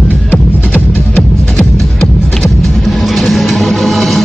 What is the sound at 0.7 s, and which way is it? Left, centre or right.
Music, left.